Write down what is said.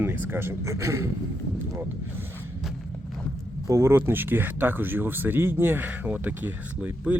Скажімо. От. Поворотнички також його все рідні. Отакі слой пилі.